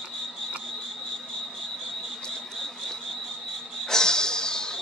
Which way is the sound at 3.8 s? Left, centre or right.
Left.